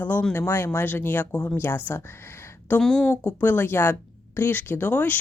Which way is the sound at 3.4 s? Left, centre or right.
Left.